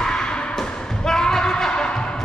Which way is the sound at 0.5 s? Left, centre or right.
Centre.